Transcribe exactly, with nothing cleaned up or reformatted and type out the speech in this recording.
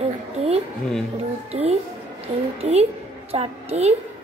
একটি, দুটি, তিনটি, চারটি।